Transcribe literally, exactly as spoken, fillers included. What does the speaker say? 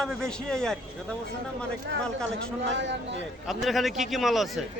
আমি বেশি এই আর কি কথা বলছেন না, মানে মাল কালেকশন নাই এই আর কি। আপনার এখানে কি কি মাল আছে?